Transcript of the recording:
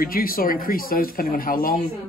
Reduce or increase those depending on how long.